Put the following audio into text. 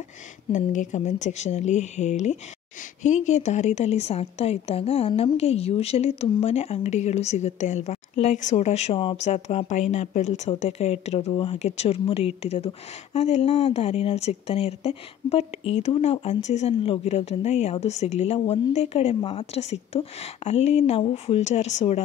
ನನಗೆ ಕಮೆಂಟ್ ಸೆಕ್ಷನಲ್ಲಿ ಹೇಳಿ. ಹೀಗೆ ದಾರಿದಲ್ಲಿ ಸಾಗ್ತಾ ಇದ್ದಾಗ ನಮಗೆ ಯೂಶಲಿ ತುಂಬಾ ಅಂಗಡಿಗಳು ಸಿಗುತ್ತೆ ಅಲ್ವಾ, like soda shops ಅಥವಾ ಪೈನಾಪಲ್ ಸೌತೆಕಾಯಿ ಇಟ್ಟಿರೋದು, ಹಾಗೆ ಚುರ್ಮುರಿ ಇಟ್ಟಿರೋದು, ಅದೆಲ್ಲ ದಾರಿನಲ್ಲಿ ಸಿಗ್ತಾನೆ ಇರುತ್ತೆ. ಬಟ್ ಇದು ನಾವು ಅನ್ಸೀಸನಲ್ಲಿ ಹೋಗಿರೋದ್ರಿಂದ ಯಾವುದೂ ಸಿಗಲಿಲ್ಲ, ಒಂದೇ ಕಡೆ ಮಾತ್ರ ಸಿಕ್ತು. ಅಲ್ಲಿ ನಾವು full jar soda.